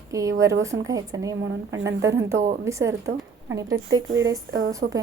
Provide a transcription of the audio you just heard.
की वर बसून खायचं नाही म्हणून, पण नंतर तो विसरतो. आणि प्रत्येक वेळेस सोफ्या.